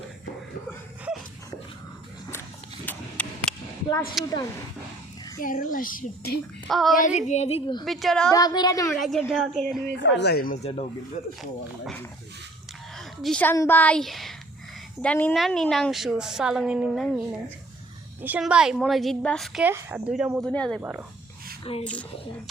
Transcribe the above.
Last শুটান year last shoot. এদিকে এদিকে। বেচারা। ডগ তুমি রাজ্য ডগ করে তুমি। জিশান ভাই, জানি না নিনাংশু সালঙে নিনাং নিনাংশু। জিশান ভাই মনে হয় জিতবে আজকে, আর দুইটা মধু নিয়ে যাই পারো।